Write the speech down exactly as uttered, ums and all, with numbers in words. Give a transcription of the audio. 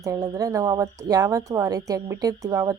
ಹೇಳಿದ್ರೆ ನಾವು ಅವತ್ತು ಯಾವತ್ತು ಆ ರೀತಿಯಾಗಿ ಬಿಟ್ಟಿರ್ತೀವಿ ಆವತ್ತು.